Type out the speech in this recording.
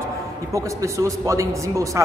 E poucas pessoas podem desembolsar.